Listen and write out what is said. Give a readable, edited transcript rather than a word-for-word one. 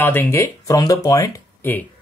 देंगे from the point A.